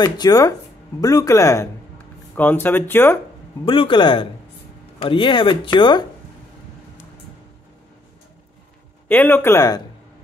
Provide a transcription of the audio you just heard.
बच्चों blue colour. कौन सा बच्चों? Blue colour. और ये है बच्चों येलो कलर।